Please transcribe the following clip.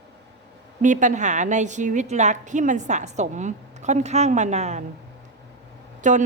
มีปัญหาในชีวิตรักที่มันสะสมค่อนข้างมานาน จน